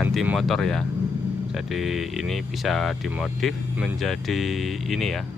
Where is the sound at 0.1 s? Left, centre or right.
Centre.